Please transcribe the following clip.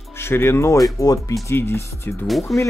Шириной от 52 мм.